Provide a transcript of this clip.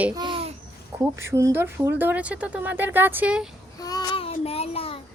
হ্যাঁ। খুব সুন্দর ফুল ধরেছে তো তোমাদের গাছে। হ্যাঁ, মেলা।